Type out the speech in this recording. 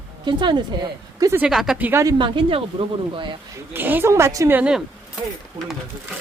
괜찮으세요? 네. 그래서 제가 아까 비가림망 했냐고 물어보는 거예요. 계속 맞추면은 보는 연습.